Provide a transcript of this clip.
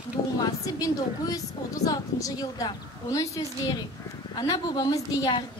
Duuması 1936-cı yılda. Onun sözleri: Ana-bobamız deyärdi: